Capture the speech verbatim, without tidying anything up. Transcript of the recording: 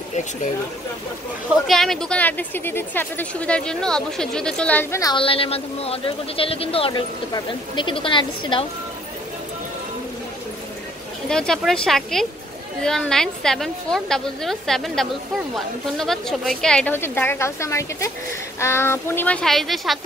একশো টাকা। ওকে, আমি দোকানের অ্যাড্রেসটি দিয়ে দিচ্ছি আপনাদের সুবিধার জন্য। অবশ্যই দ্রুত চলে আসবেন। অনলাইনের মাধ্যমে অর্ডার করতে চাইলেও কিন্তু অর্ডার করতে পারবেন। দেখি দোকানের অ্যাড্রেসটি দাও। এটা হচ্ছে আপনার Shakil, zero nine seven four double zero seven double four one. ধন্যবাদ সবাইকে। আর এটা হচ্ছে ঢাকা গাউসিয়া মার্কেটে পূর্ণিমা শাড়িদের সাথে।